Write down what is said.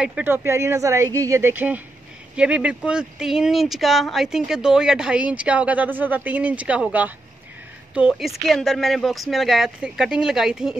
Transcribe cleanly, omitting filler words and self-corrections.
पे टोपियरी नज़र आएगी। ये देखें, ये भी बिल्कुल 3 इंच का, I think 2 या 2.5 इंच का होगा, ज़्यादा से ज़्यादा 3 इंच का होगा। तो इसके अंदर मैंने बॉक्स में लगाया थी, कटिंग लगाई थी।